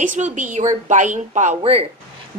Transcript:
This will be your buying power.